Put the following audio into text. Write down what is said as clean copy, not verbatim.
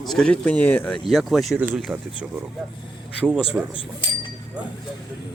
Скажіть мені, як ваші результати цього року? Що у вас виросло?